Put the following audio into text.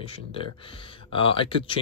There. I could change.